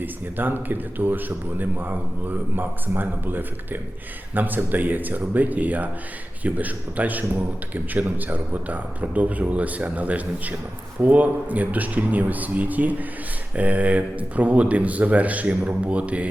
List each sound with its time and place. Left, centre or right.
0.0 s a man's voice: right